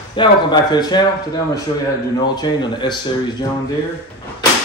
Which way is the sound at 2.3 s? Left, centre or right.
Centre.